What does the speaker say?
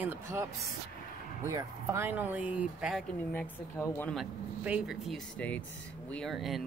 And the pups, we are finally back in New Mexico, one of my favorite few states. We are in